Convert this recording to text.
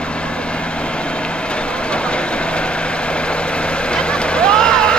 (no speech)